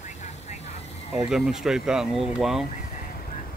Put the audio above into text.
I'll demonstrate that in a little while.